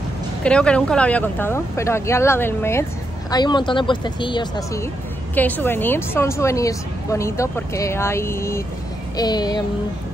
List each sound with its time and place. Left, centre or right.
0.4 s speech: centre